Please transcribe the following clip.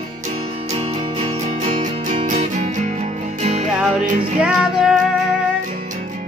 Crowd is gathered.